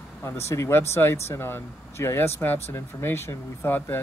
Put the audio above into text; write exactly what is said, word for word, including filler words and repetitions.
On the city websites and on G I S maps and information, we thought that.